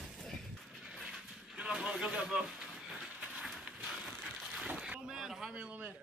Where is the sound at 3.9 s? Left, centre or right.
Centre.